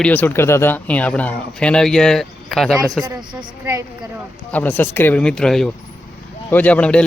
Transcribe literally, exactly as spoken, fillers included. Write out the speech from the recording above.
Video shoot કરતા હતા, અહીંયા આપણા ફેન આવી ગયા ખાસ. આપણે સબસ્ક્રાઇબ કરો. આપણા સબસ્ક્રાઈબર મિત્રો છે, જો રોજ આપણે.